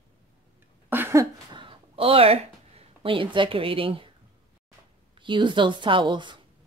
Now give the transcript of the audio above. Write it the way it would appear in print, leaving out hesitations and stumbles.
Or when you're decorating, use those towels.